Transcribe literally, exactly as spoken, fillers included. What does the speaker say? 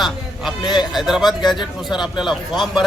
आपले हैदराबाद गॅजेटनुसार आपल्याला फॉर्म भरायचा.